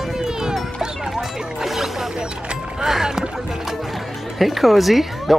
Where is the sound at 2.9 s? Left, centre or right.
Centre.